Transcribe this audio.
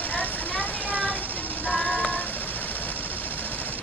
안녕하세요, 리치입니다.